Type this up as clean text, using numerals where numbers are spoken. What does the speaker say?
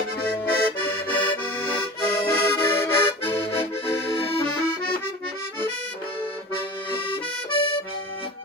(no speech)